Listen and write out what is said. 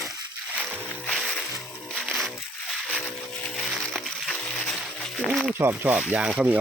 โอ้ ชอบ ชอบ ยางเขามี